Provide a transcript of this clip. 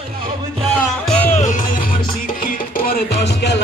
আমার শিক্ষিত পরে 10।